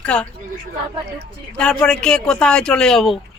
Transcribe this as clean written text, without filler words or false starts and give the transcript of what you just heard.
তারপরে কে কোথায় চলে যাব।